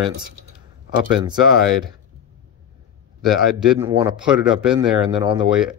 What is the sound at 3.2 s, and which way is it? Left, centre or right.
Speech, centre.